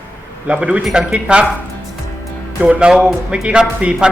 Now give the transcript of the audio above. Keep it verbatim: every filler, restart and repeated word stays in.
เราไปดูวิธีการคิดครับ โจทย์เราเมื่อกี้ครับ